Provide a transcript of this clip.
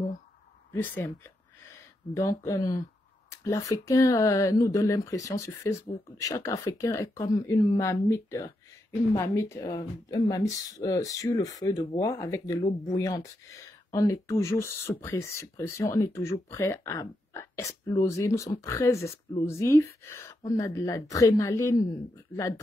Plus simple. Donc, l'Africain nous donne l'impression sur Facebook, chaque Africain est comme une marmite, un marmite sur le feu de bois avec de l'eau bouillante. On est toujours sous pression, on est toujours prêt à exploser. Nous sommes très explosifs. On a de l'adrénaline.